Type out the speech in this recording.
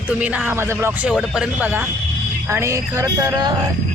तुम्ही ना हा माझा ब्लॉग शेवटपर्यंत बघा. आणि खरं तर.